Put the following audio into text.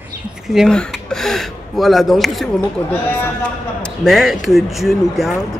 Excusez-moi. Voilà, donc je suis vraiment contente pour ça. Mais que Dieu nous garde.